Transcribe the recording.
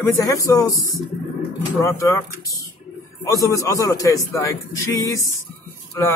I mean, they have those products also with other tastes like cheese,